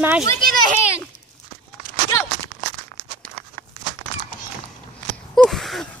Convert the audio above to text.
Magic. Look at the hand. Go. Whew.